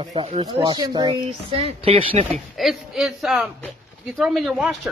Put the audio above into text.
That Earthwash stuff. Ocean Breeze scent. Take a sniffy. It's you throw them in your washer.